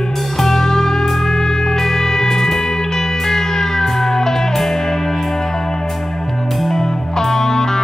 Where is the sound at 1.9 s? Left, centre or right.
Centre.